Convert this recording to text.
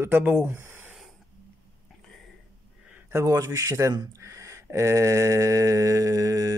To był oczywiście ten.